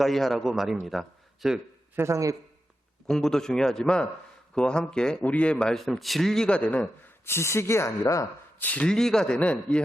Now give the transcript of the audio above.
하라고 말입니다. 즉 세상의 공부도 중요하지만 그와 함께 우리의 말씀 진리가 되는, 지식이 아니라 진리가 되는 이